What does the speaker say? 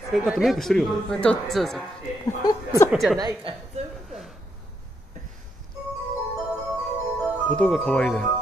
え、だってメイクしてるよね。そうそう。そうじゃないから。音が可愛いね。